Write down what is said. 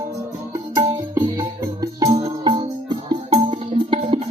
অমৃতের।